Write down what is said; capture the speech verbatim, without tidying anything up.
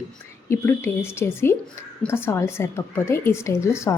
ఇప్పుడు టేస్ట్ చేసి ఇంకా సాల్ట్ సరిపోకపోతే ఈ స్టేజ్లో సాల్ట్.